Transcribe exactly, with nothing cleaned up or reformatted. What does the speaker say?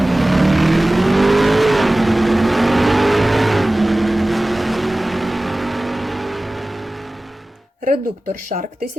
Редуктор Shark.